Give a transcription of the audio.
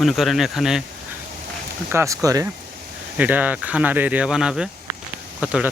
মনে করেন এখানে কাজ করে, এটা খানার এরিয়া বানাবে কতটা।